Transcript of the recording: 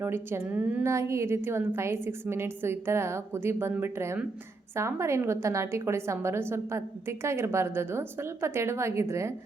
ನೋಡಿ, ಚೆನ್ನಾಗಿ ಈ ರೀತಿ ಒಂದು 5-6 ಮಿನಿಟ್ಸು ಈ ಥರ ಕುದಿ ಬಂದುಬಿಟ್ರೆ ಸಾಂಬಾರು ಏನು ಗೊತ್ತಾ, ನಾಟಿ ಕೋಳಿ ಸಾಂಬಾರು ಸ್ವಲ್ಪ ತಿಕ್ಕಾಗಿರಬಾರ್ದು, ಅದು ಸ್ವಲ್ಪ ತೆಳುವಾಗಿದ್ದರೆ.